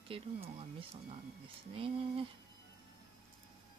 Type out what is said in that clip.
けるのがミソなんですね。